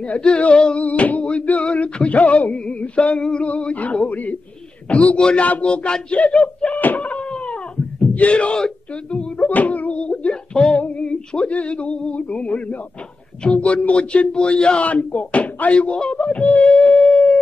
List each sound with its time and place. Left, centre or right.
0.0 s speech: left
0.8 s speech: left
3.2 s a sound: centre
3.4 s speech: left
9.5 s speech: left